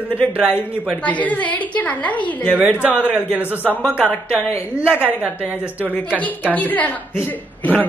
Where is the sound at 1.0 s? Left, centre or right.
Left.